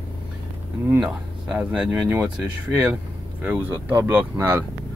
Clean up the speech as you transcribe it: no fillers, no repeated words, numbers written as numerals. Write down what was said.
Na, 148,5, felhúzott ablaknál.